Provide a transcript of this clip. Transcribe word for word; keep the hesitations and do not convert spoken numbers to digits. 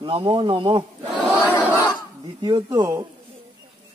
নম নম। দ্বিতীয়ত।